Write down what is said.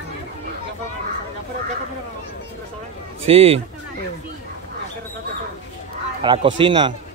Sí. A la cocina.